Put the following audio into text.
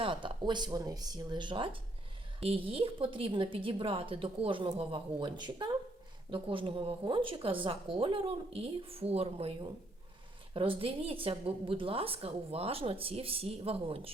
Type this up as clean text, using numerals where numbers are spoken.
Ось вони всі лежать, і їх потрібно підібрати до кожного вагончика за кольором і формою. Роздивіться, будь ласка, уважно ці всі вагончики.